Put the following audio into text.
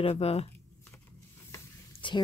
Of a tear.